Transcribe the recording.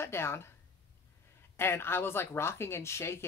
Down, and I was like rocking and shaking.